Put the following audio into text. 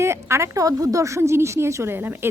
আর একটা অদ্ভুত দর্শন জিনিস নিয়ে চলে এলাম।